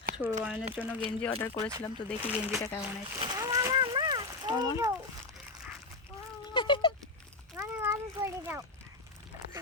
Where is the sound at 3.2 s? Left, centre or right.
Centre.